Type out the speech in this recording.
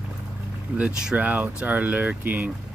The trout are lurking.